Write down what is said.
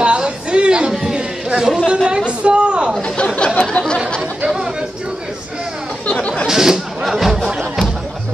Galaxy, go the next song. Come on, let's do this.